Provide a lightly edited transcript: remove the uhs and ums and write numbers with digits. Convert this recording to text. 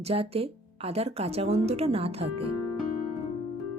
যাতে আদার কাঁচা গন্ধটা না থাকে।